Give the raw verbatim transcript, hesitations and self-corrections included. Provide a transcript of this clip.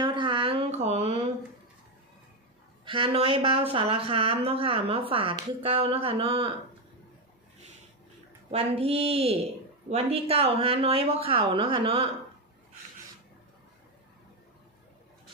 วทางของ ฮานอยบ่าวสารคามเนาะค่ะ มาฝากคือเก้าเนาะค่ะเนาะ วันที่ วันที่เก้าฮานอยบ่เข่าเนาะค่ะเนาะ